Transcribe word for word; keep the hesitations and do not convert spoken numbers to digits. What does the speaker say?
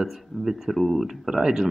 Bit rude, but I didn't.